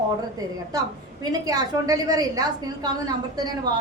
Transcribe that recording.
Order തരിക കേട്ടോ. പിന്നെ cash on delivery ഇല്ല. സ്ക്രീനിൽ കാണുന്ന നമ്പർ തന്നെയാണ്.